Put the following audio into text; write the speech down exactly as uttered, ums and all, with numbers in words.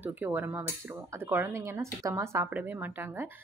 தூக்கி ஓரமாக வச்சுருவோம். அது குழந்தைங்கன்னா சுத்தமாக சாப்பிடவே மாட்டாங்க.